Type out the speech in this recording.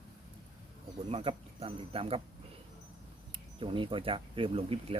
ขอบคุณมากครับติดตามครับ ช่วงนี้ก็จะเริ่มลงคลิปอีกแล้ว